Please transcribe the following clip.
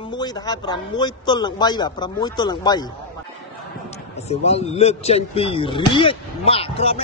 6ទៅហើយ6ទល់នឹង3បាទ6ទល់នឹង3សេវាលើកចេញពីរាជមកគ្រាប់។